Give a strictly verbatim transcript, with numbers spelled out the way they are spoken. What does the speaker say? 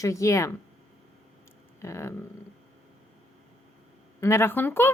Що є ем, нерахунковий.